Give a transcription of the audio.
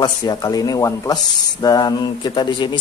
Ya, kali ini OnePlus, dan kita di sini.